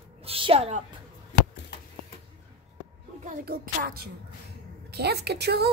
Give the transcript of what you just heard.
Shut up. We gotta go catch him. Cascatrol.